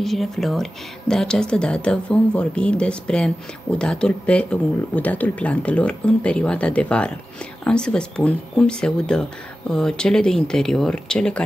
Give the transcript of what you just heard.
Flori. De această dată vom vorbi despre udatul plantelor în perioada de vară. Am să vă spun cum se udă cele de interior, cele care